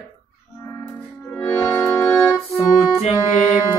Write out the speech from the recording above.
सोचेंगे।